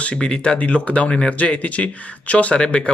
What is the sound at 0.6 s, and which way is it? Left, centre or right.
Speech, left.